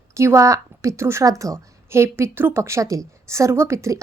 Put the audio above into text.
किंवा पितृश्राद्ध हे पितृपक्षातील सर्व पितृ.